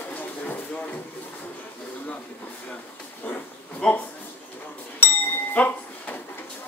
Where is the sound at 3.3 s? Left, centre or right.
Left.